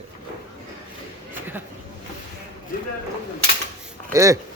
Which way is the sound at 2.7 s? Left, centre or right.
Left.